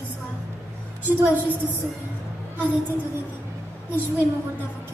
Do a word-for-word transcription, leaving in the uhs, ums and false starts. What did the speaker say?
Ce soir, je dois juste sourire, arrêter de rêver et jouer mon rôle d'avocat.